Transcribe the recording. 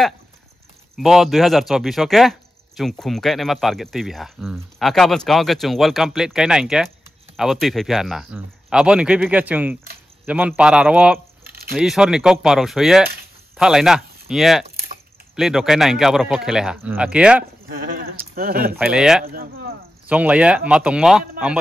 Bo 2024 wo khe chung khum kainaima target tuibi ha. Akhe abo ni skang wo khe chung welcome plate kainai hing khe abo tuiphai phi ha na. Abo ni khuiphi khe chung jemon para rao wo Isor ni kaukma rao soi ye thalai na hing ye plate rao kainai hing khe abo rao pho khelai ha. Akhe chung phailai ye, chounglai ye ma tongmo, ang bo.